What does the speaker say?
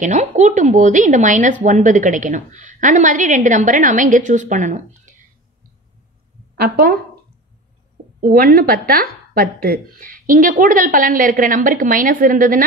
கூட்டும் போது இந்த -9 கிடைக்கணும். அந்த மாதிரி ரெண்டு நம்பரை நாம இங்கே சூஸ் பண்ணணும். அப்போ 1 10 10. இங்கே கூடுதல் பலனில் இருக்கிற நம்பருக்கு மைனஸ் இருந்ததுன்னா